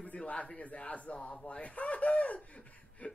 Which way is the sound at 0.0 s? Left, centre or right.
Left.